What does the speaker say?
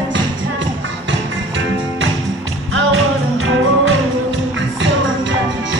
I wanna hold you so much.